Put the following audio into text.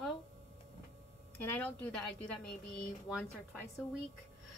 And I don't do that. I do that maybe once or twice a week.